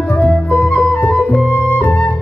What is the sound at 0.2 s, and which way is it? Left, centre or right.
Music, left.